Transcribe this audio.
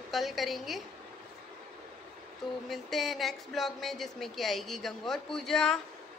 कल करेंगे। तो मिलते हैं नेक्स्ट ब्लॉग में, जिसमें कि आएगी गंगौर पूजा।